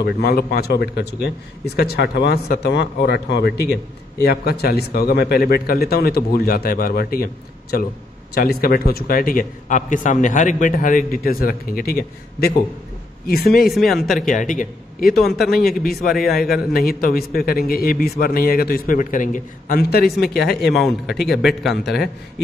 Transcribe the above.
बेट, मान लो पांचवा बेट कर चुके हैं, इसका छठवां, सातवां और आठवां बेट, ठीक है, ये आपका 40 का होगा। मैं पहले बेट कर लेता हूँ, नहीं तो भूल जाता है बार बार, ठीक है। चलो 40 का बेट हो चुका है, ठीक है। आपके सामने हर एक बेट हर एक डिटेल से रखेंगे, ठीक है। देखो इसमें अंतर क्या है, ठीक है। ये तो अंतर नहीं है कि 20 बार ये आएगा नहीं तो इस पे करेंगे, ये 20 बार नहीं आएगा तो इस पे बेट करेंगे। अंतर इसमें क्या है, अमाउंट का, ठीक है, बेट का अंतर है।